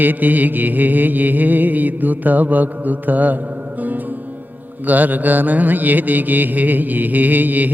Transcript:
Yediği duta bak duta, garganın yediği.